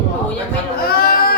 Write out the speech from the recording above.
หนูยังไม่รู้ เออ